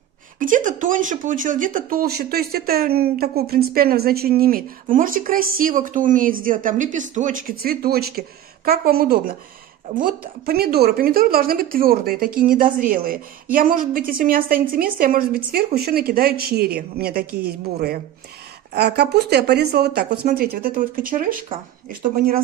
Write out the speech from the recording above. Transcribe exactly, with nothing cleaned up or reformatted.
Где-то тоньше получилось, где-то толще. То есть это такого принципиального значения не имеет. Вы можете красиво, кто умеет сделать, там лепесточки, цветочки, как вам удобно. Вот помидоры. Помидоры должны быть твердые, такие недозрелые. Я, может быть, если у меня останется место, я, может быть, сверху еще накидаю черри. У меня такие есть бурые. А капусту я порезала вот так. Вот смотрите, вот эта вот кочерышка, и чтобы не